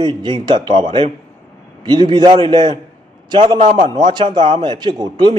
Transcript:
ငြိမ်သက်သွားပါတယ်။ပြည်သူပြည်သားတွေလည်းကြားသနာမှနွားချမ်းသာရမယ့်အဖြစ်ကိုတွေးမ